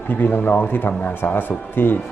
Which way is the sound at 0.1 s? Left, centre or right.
Left.